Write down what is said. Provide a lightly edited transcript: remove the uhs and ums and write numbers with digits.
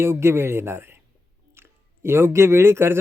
योग्य वेळ येणार आहे. योग्य वेळी कर्ज.